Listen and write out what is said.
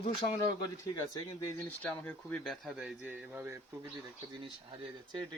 মধু সংগ্রহ করি ঠিক আছে, কিন্তু এই জিনিসটা আমাকে খুবই ব্যথা দেয় যে এভাবে প্রকৃতির একটা জিনিস হারিয়ে যাচ্ছে। এটা।